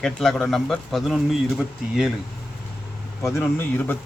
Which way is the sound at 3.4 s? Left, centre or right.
Left.